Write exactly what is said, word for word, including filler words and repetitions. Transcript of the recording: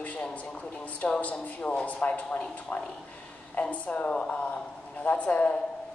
Including stoves and fuels by twenty twenty. And so, um, you know, that's a